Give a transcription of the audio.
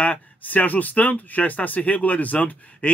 Se ajustando, já está se regularizando.